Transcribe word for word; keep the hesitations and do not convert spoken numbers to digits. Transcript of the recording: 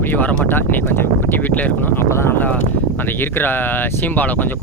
இப்படி வரமாட்டா. இன்னைக்கு கொஞ்சம் குட்டி வீட்டில் இருக்கணும். அப்போ தான் நல்லா அந்த இருக்கிற சீம்பாலை கொஞ்சம்.